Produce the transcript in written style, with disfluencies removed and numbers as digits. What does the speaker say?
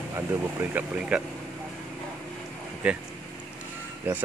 Ada berperingkat-peringkat. Okey. Yang